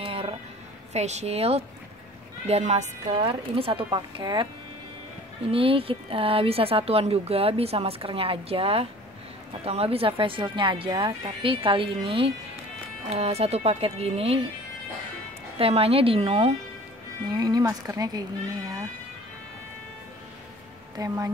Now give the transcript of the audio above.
Face shield dan masker. Ini satu paket. Ini kita bisa satuan juga, bisa maskernya aja atau nggak bisa face shieldnya aja. Tapi kali ini satu paket gini, temanya dino. Ini maskernya kayak gini ya. Temanya.